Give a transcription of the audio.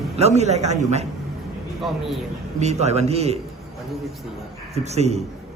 แล้วมีรายการอยู่ไหม ก็มี มีต่อยวันที่ วันที่ 14 14